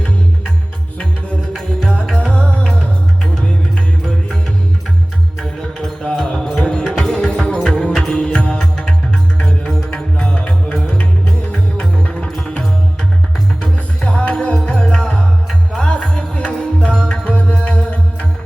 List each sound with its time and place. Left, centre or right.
2.2 s music: left
5.4 s music: centre
7.9 s music: centre
8.2 s music: left